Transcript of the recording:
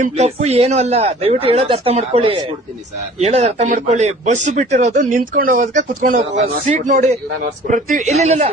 ನಿಮ್ ತಪ್ಪು ಏನು ಅಲ್ಲ, ದಯವಿಟ್ಟು ಹೇಳೋದ್ ಅರ್ಥ ಮಾಡ್ಕೊಳ್ಳಿ. ಕೊಡ್ತೀನಿ ಸರ್. ಹೇಳೋದ್ ಅರ್ಥ ಮಾಡ್ಕೊಳ್ಳಿ. ಬಸ್ ಬಿಟ್ಟಿರೋದು ನಿಂತ್ಕೊಂಡು ಹೋಗೋದಕ್ಕೆ, ಕುತ್ಕೊಂಡು ಹೋಗೋ ಸೀಟ್ ನೋಡಿ. ಪ್ರತಿ ಇಲ್ಲ ಇಲ್ಲ ಇಲ್ಲ.